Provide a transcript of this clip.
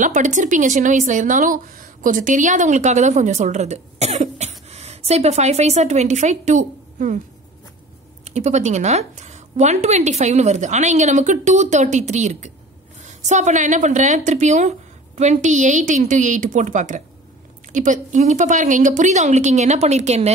படிச்சிருப்பீங்க சின்ன வயசுல, இருந்தாலும் கொஞ்சம் தெரியாதவங்களுக்காக தான் கொஞ்சம் சொல்றது. ஸோ இப்போ 5 5 are 25, 2. இப்போ பார்த்தீங்கன்னா 125னு வருது. ஆனால் இங்கே நமக்கு 233 இருக்கு. ஸோ அப்போ நான் என்ன பண்ணுறேன், திருப்பியும் 28 இன்ட்டு 8 போட்டு பார்க்குறேன். இப்போ பாருங்க, இங்கே புரியுதா உங்களுக்கு இங்கே என்ன பண்ணியிருக்கேன்னு?